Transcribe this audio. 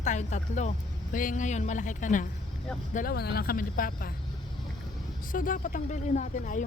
Tayong tatlo. Kaya ngayon, malaki ka na. Dalawa na lang kami ni Papa. So, dapat ang bilhin natin ay yung